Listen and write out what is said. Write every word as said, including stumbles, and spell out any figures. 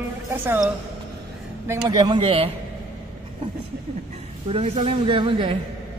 Kerso. Ning menggeh-menggeh. Burung iso ning menggeh-menggeh.